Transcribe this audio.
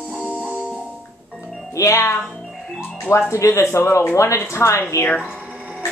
Yeah, we'll have to do this a little one at a time here.